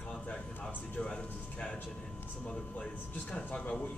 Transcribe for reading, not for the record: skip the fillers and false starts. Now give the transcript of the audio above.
Contact and obviously Joe Adams' catch and some other plays. Just kind of talk about what you